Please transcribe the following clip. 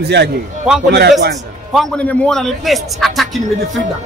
Mziaje? Kwangu ni best, kwangu nimemuona ni best attacking midfielder.